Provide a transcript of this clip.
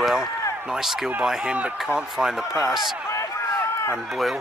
Well, nice skill by him, but can't find the pass. And Boyle.